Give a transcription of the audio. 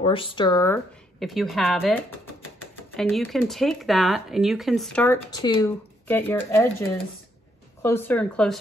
Or stirrer if you have it. And you can take that and you can start to get your edges closer and closer.